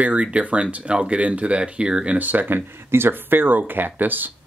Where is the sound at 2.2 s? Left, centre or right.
Right.